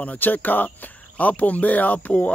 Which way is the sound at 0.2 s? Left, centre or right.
Left.